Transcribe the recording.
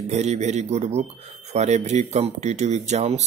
Very very good book for every competitive exams.